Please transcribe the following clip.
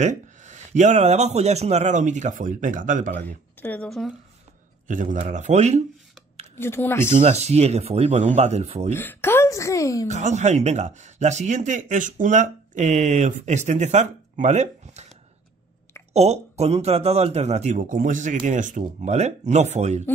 ¿Eh? Y ahora la de abajo ya es una rara o mítica foil. Venga, dale para allí. 3, 2, 1. Yo tengo una rara foil. Yo tengo una. Y tú una Siege foil, bueno, un battle foil. Kaldheim. Kaldheim, venga. La siguiente es una Extended Art, ¿vale? O con un tratado alternativo, como es ese que tienes tú, ¿vale? No foil.